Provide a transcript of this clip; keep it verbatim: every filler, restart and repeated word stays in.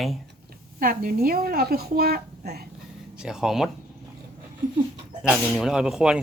ลาบเหนียวๆ เราเอาไปคั่วแต่ เสียของหมด ลาบเหนียวๆแล้วเอาไปคั่วนี่